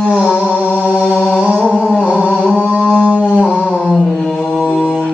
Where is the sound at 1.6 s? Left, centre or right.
Centre.